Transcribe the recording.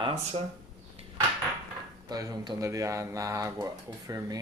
Massa. Tá juntando ali na água o fermento.